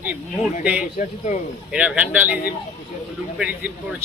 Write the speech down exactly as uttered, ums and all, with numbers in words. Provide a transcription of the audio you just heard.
মুহূর্তে এরা ভ্যান্ডালিজম, লুম্পেনিজম করেছে।